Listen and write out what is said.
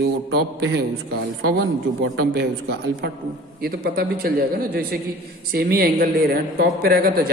जो टॉप पे है उसका अल्फा 1, जो बॉटम पे है उसका अल्फा 2। ये तो पता भी चल जाएगा ना, जैसे कि सेमी एंगल ले रहे हैं, टॉप पे रहेगा तो।